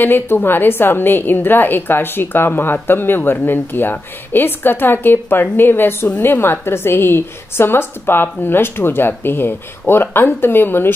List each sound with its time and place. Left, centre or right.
0.0 s a woman's voice: left